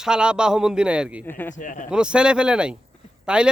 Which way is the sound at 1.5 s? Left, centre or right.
Left.